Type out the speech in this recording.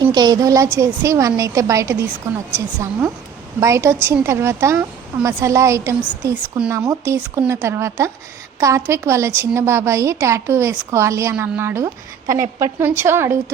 ఇంకా ఏదోలా చేసి వాడిని అయితే బయట తీసుకొని వచ్చేసాము. బయట వచ్చిన తర్వాత మసాలా ఐటమ్స్ తీసుకున్నాము. తీసుకున్న తర్వాత కాత్విక్ వాళ్ళ చిన్న బాబాయి టాటూ వేసుకోవాలి అని అన్నాడు. తను ఎప్పటి నుంచో అడుగుతూ.